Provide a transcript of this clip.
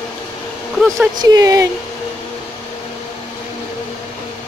Красотень!